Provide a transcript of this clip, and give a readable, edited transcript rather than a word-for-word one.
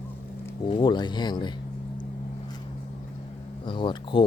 โอ้ ไหลแฮงเลย มาฮอดโค้